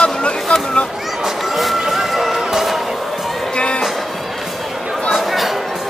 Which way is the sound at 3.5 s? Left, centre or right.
Left.